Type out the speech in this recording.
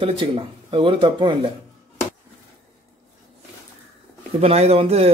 தெளிச்சுக்கலாம், அது ஒரு தப்பும் இல்லை. இப்போ நான் இதை வந்து